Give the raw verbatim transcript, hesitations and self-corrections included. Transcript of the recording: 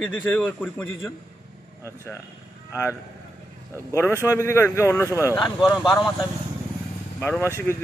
দিচ্ছে ওই কুড়ি পঁচিশ জন। আচ্ছা, আর গরমের সময় বিক্রি করেন কি অন্য সময়? আমি গরম বারো মাস আমি বিক্রি করি। বারো মাসই বিক্রি।